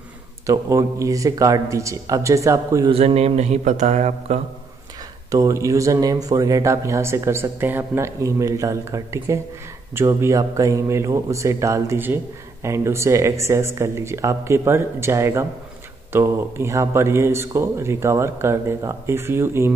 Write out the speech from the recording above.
तो इसे काट दीजिए। अब जैसे आपको यूज़र नेम नहीं पता है आपका, तो user name forget आप यहाँ से कर सकते हैं अपना ईमेल डालकर, ठीक है। जो भी आपका ईमेल हो उसे डाल दीजिए एंड उसे एक्सेस कर लीजिए, आपके पर जाएगा तो यहाँ पर ये इसको रिकवर कर देगा। If you